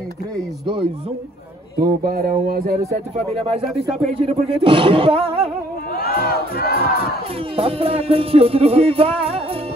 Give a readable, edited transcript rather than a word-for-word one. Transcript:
Em 3, 2, 1. Tubarão 1 a 0, certo, família, mas nada está perdido porque tudo que vai. Tá fraco, hein, tio, tudo que vai.